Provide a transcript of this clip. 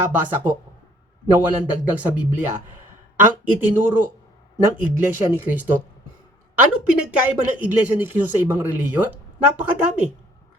Nabasa ko na walang dagdag sa Biblia ang itinuro ng Iglesia ni Cristo. Ano pinagkaiba ng Iglesia ni Cristo sa ibang relihiyon? Napakadami.